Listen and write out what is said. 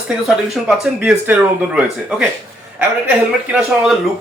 থেকে সার্টিফিকেশন পাচ্ছেন, বিএসটি এর অনুমোদন রয়েছে। ওকে, এখন একটা হেলমেট কেনার সময় আমাদের লুক।